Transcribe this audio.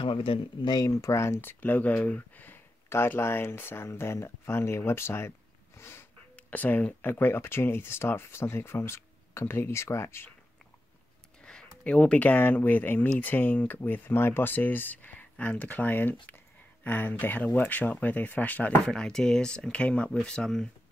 Come up with a name, brand, logo, guidelines, and then finally a website. So a great opportunity to start something from completely scratch. It all began with a meeting with my bosses and the client, and they had a workshop where they thrashed out different ideas and came up with some